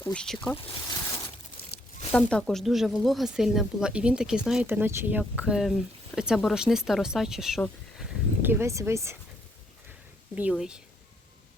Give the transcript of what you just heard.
Кущика. Там також дуже волога сильна була, і він такий, знаєте, наче як оця борошниста роса, чи що, такий весь-весь білий.